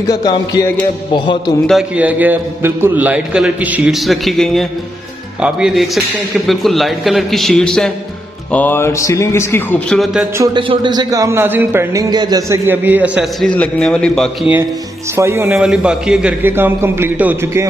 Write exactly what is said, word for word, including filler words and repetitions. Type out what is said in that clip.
का काम किया गया, बहुत उम्दा किया गया। बिल्कुल लाइट कलर की शीट्स रखी गई हैं। आप ये देख सकते हैं कि बिल्कुल लाइट कलर की शीट्स हैं और सीलिंग इसकी खूबसूरत है। छोटे छोटे से काम नाज़रीन पेंडिंग है, जैसे कि अभी एसेसरीज लगने वाली बाकी हैं, सफाई होने वाली बाकी है, घर के काम कंप्लीट हो चुके हैं।